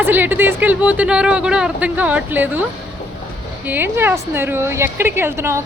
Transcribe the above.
అసలు ఎటు తీసుకెళ్ళిపోతున్నారో కూడా అర్థం కావట్లేదు. ఏం చేస్తున్నారు, ఎక్కడికి వెళ్తున్నాం?